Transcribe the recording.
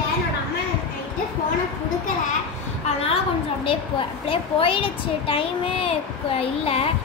என்னோட அம்மா என்கிட்ட ஃபோனை கொடுக்கல, அதனால் கொஞ்சம் அப்படியே போயிடுச்சு, டைமே இல்லை.